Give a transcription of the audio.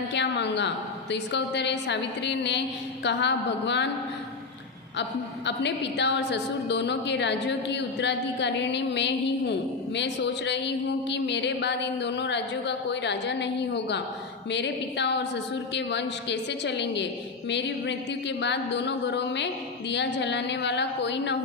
क्या मांगा? तो इसका उत्तर है, सावित्री ने कहा, भगवान, अपने पिता और ससुर दोनों के राज्यों की उत्तराधिकारिणी मैं ही हूँ। मैं सोच रही हूँ कि मेरे बाद इन दोनों राज्यों का कोई राजा नहीं होगा। मेरे पिता और ससुर के वंश कैसे चलेंगे? मेरी मृत्यु के बाद दोनों घरों में दिया जलाने वाला कोई न।